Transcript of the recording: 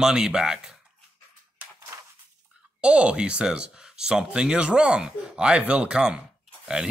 Money back. Oh, he says, something is wrong. I will come. And